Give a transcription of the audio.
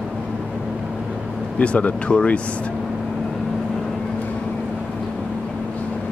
These are the tourists.